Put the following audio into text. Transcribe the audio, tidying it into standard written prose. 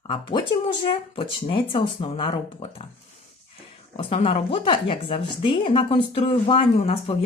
А потім уже почнеться основна робота. Основна робота, як завжди, на конструюванні у нас пов'язана.